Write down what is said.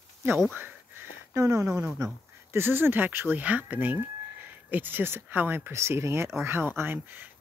No, no, no, no, no, no. This isn't actually happening. It's just how I'm perceiving it or how I'm